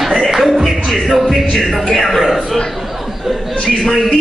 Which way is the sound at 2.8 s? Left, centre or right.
Centre.